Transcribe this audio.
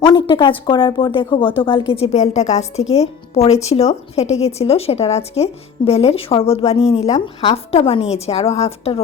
অনেকটা কাজ করার পর দেখো গতকালকে যে বেলটা গাছ থেকে পড়েছিল, ফেটে গেছিলো, সেটার আজকে বেলের শরবত বানিয়ে নিলাম। হাফটা বানিয়েছি, আরও হাফটা।